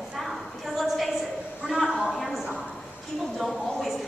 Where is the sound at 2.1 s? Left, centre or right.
Centre.